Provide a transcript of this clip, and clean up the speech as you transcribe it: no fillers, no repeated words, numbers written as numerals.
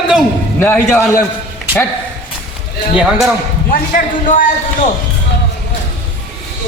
જવું. નહીં જવાનું એમ. હેટ, બેહવાન કરો. મોનિટર જૂનો આયો, જૂનો.